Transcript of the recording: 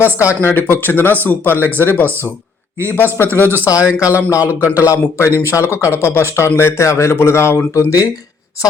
Bus Kakinada డిపోకి చెందిన super luxury bus. ఈ bus ప్రతిరోజు సాయంకాలం 4 గంటల 30 నిమిషాలకు కడప బస్ స్టాండ్లో అయితే అవైలబుల్గా ఉంటుంది.